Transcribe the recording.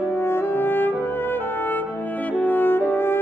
(no speech)